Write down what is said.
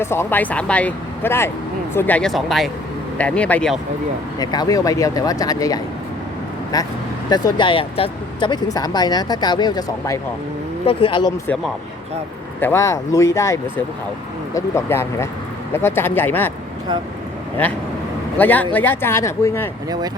2ใบ3ใบก็ได้ ส่วนใหญ่จะ2ใบ แต่เนี่ยใบเดียว ใบเดียว เนี่ย gravel ใบเดียวแต่ว่าจานใหญ่ๆนะแต่ส่วนใหญ่อ่ะจะไม่ถึง3ใบนะ ถ้า gravel จะ2ใบพอ ก็คืออารมณ์เสือหมอบ ครับ แต่ว่าลุยได้เหมือนเสือภูเขา แล้วดูดอกยางเห็นไหมแล้วก็จานใหญ่มาก ครับ เห็นไหมระยะจานอ่ะพูดง่าย อันนี้ไว้